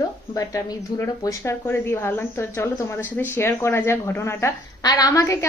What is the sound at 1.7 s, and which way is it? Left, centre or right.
Speech, left.